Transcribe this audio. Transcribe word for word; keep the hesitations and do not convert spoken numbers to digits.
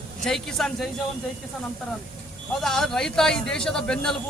ಜೈ ಕಿಸಾನ್, ಜೈ ಜವಾನ್, ಜೈ ಕಿಸಾನ್ ಅಂತಾರ, ಹೌದಾ? ಆದ್ರೆ ರೈತ ಈ ದೇಶದ ಬೆನ್ನೆಲುಬು.